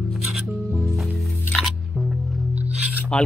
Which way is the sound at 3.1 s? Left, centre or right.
Left.